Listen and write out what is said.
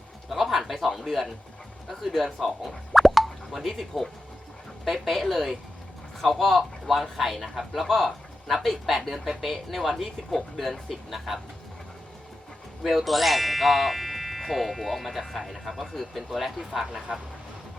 แล้วก็ผ่านไป 2 เดือน ก็คือเดือน 2 วันที่ 16 เป๊ะๆเลย เขาก็วางไข่นะครับ แล้วก็นับไปอีก 8 เดือนเป๊ะๆในวันที่ 16 เดือน 10 นะครับ เวลตัวแรกเนี่ยก็โผล่หัวออกมาจากไข่นะครับ ก็คือเป็นตัวแรกที่ฟักนะครับ